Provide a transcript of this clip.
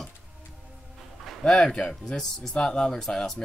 There we go. Is that looks like that's